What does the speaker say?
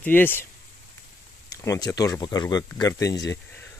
Весь. Вон тебе тоже покажу, как гортензии.